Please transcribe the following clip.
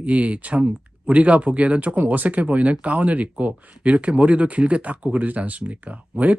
이 참 우리가 보기에는 조금 어색해 보이는 가운을 입고 이렇게 머리도 길게 닦고 그러지 않습니까? 왜?